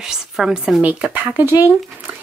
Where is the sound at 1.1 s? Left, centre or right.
Right.